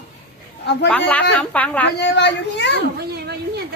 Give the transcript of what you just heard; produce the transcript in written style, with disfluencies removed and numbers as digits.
เอาพ่อ ฟังรักหำฟังรัก พ่อใหญ่ว่าอยู่เฮียน พ่อใหญ่ว่าอยู่เฮียน